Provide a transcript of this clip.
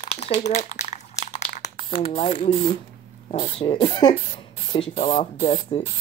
Shake it up. Then lightly, oh shit, tissue fell off, dust it.